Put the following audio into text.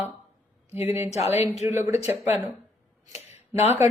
ఇది నేను చాలా ఇంటర్వ్యూలో కూడా చెప్పాను. నాకు.